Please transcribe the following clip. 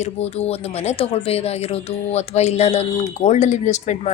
ಇರ್ಬೋದು, ಒಂದು ಮನೆ ತೊಗೊಳ್ಬೇಕಾಗಿರೋದು, ಅಥವಾ ಇಲ್ಲ ನಾನು ಗೋಲ್ಡಲ್ಲಿ ಇನ್ವೆಸ್ಟ್ಮೆಂಟ್.